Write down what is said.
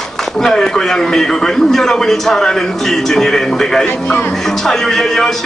나의 고향 미국은 여러분이 잘 아는 디즈니랜드가 있고 자유의 여신.